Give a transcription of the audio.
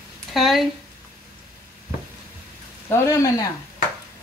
Okay. Throw them in there.